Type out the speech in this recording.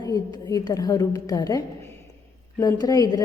ಈ ತರಹ ರುಬ್ತಾರೆ. ನಂತರ ಇದರ.